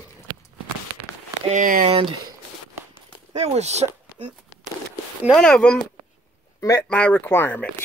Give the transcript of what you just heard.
And there was none of them met my requirements.